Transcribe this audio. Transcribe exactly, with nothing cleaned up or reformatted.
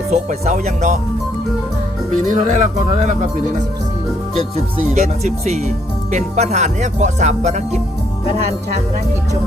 โศกไปเซายังเนาะ ปีนี้เราได้แล้วก็เราได้แล้วก็ปีนี้นะเจ็ดสิบสี่ เจ็ดสิบสี่เป็นประธานเนี่ยเกาะสามปนกิจ ประธานชาปนกิจชม